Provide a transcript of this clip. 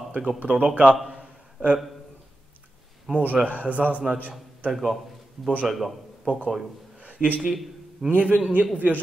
Tego proroka, może zaznać tego Bożego pokoju. Jeśli nie uwierzymy,